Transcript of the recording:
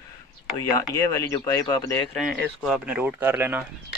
तो यहाँ ये वाली जो पाइप आप देख रहे हैं इसको आपने रूट कर लेना।